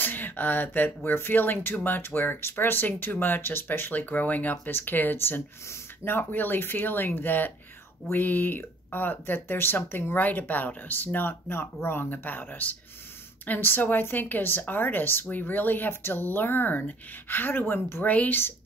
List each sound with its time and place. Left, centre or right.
0.0 s speech: left
18.0 s speech: left